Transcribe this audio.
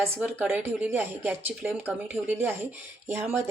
गॅसवर कढई ठेवलेली आहे, गॅसची फ्लेम कमी ठेवलेली आहे. ह्यामध्ये.